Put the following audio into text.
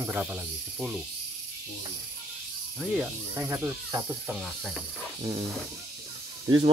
Berapa lagi? 10. Oh iya, seng 1,5 seng. Ini semua.